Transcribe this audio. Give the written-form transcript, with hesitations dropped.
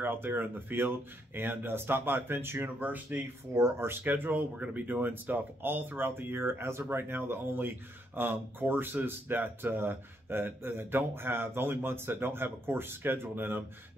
Out there in the field, and stop by Fence University for our schedule. We're going to be doing stuff all throughout the year. As of right now, the only courses that don't have, the only months that don't have a course scheduled in them